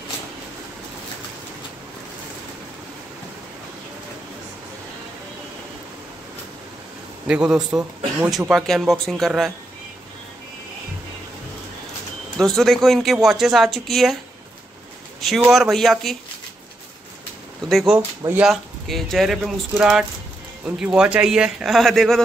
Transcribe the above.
देखो दोस्तों, मुंह छुपा के अनबॉक्सिंग कर रहा है। दोस्तों देखो, इनकी वॉचेस आ चुकी है शिव और भैया की। तो देखो भैया के चेहरे पे मुस्कुराहट, उनकी वॉच आई है। देखो।